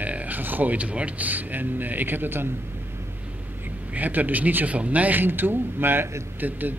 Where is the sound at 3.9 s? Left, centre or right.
Right.